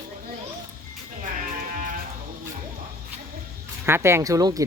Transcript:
หาแต่งสู่ลุงกิน